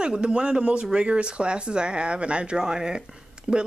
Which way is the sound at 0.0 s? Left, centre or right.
Right.